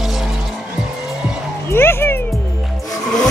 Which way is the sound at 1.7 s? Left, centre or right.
Left.